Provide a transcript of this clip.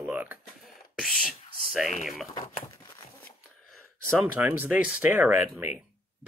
Look. Psh, same. Sometimes they stare at me.